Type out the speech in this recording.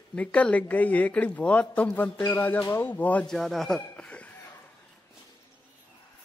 निकल लिख गई हेकड़ी। बहुत तुम बनते हो राजा बाबू, बहुत ज्यादा।